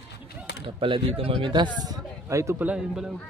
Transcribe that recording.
Sarap pala dito mamitas. Ay, ito pala, yun pala.